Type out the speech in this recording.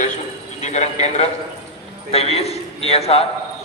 शुद्धीकरण केंद्र, 23 ESR.